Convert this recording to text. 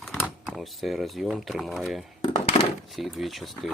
Ось цей розйом тримає ці дві частини.